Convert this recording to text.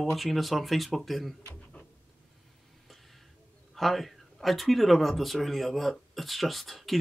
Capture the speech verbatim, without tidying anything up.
Watching this on Facebook, then hi. I tweeted about this earlier, but it's just getting